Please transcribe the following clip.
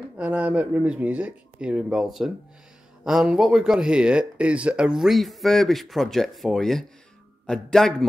And I'm at Rimmer's Music here in Bolton. And what we've got here is a refurbished project for you, a Dagmar.